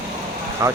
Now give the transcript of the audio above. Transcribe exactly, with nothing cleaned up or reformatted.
เขา